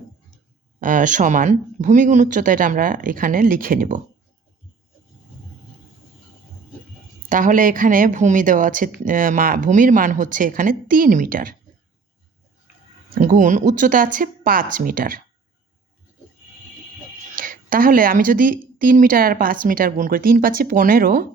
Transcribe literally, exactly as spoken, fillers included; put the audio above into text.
সমান ভূমি গুণ উচ্চতা, এটা আমরা এখানে লিখে নেব। তাহলে এখানে ভূমি দেওয়া আছে, ভূমির মান হচ্ছে এখানে তিন মিটার গুণ উচ্চতা আছে পাঁচ মিটার। তাহলে আমি যদি তিন মিটার আর পাঁচ মিটার গুণ করি, তিন পাঁচে পনেরো।